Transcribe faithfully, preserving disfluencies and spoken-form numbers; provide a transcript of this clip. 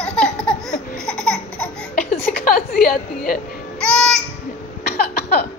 ऐसे खांसी आती है।